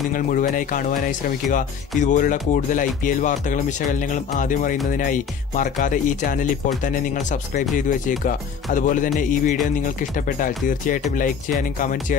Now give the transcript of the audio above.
നിങ്ങൾ മുഴുവനായി കാണുവാനായി ശ്രമിക്കുക. ഇതുപോലുള്ള കൂടുതൽ IPL വാർത്തകളും വിശകലനങ്ങളും ആദ്യം അറിയുന്നതിനായി മറക്കാതെ ഈ ചാനൽ ഇപ്പോൾ തന്നെ നിങ്ങൾ സബ്സ്ക്രൈബ് ചെയ്തു വെച്ചേക്കുക. അതുപോലെ തന്നെ ഈ വീഡിയോ നിങ്ങൾക്ക് ഇഷ്ടപ്പെട്ടാൽ തീർച്ചയായിട്ടും ലൈക്ക് ചെയ്യാനും കമൻറ്റ് ചെയ്യാനും.